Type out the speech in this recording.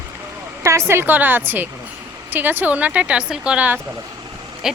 Tassel করা আছে, ঠিক আছে, ওনাটায় টার্সেল করা আছে।